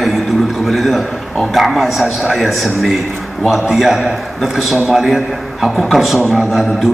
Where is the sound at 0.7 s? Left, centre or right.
Centre.